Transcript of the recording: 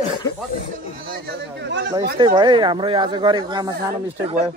ल यस्तै भयो हाम्रो आज गरेको काममा सानो मिस्टेक भयो।